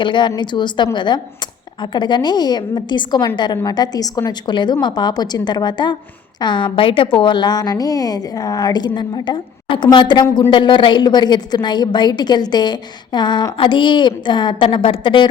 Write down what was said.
అన్నీ చూస్తాం కదా అక్కడ, కానీ తీసుకోమంటారనమాట. తీసుకొని వచ్చుకోలేదు. మా పాప వచ్చిన తర్వాత బయట పోవాలా అని అడిగిందనమాట. నాకు మాత్రం గుండెల్లో రైళ్లు పరిగెత్తుతున్నాయి. బయటికి వెళ్తే అది తన బర్త్డే.